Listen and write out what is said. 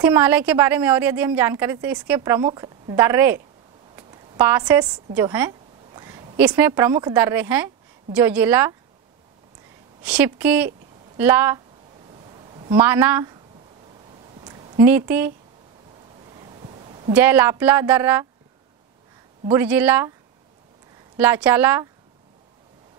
हिमालय के बारे में और यदि हम जानकारी तो इसके प्रमुख दर्रे पासेस जो हैं, इसमें प्रमुख दर्रे हैं जोजिला, शिपकी ला, माना, नीति, जयलापला दर्रा, बुर्जिला, लाचाला।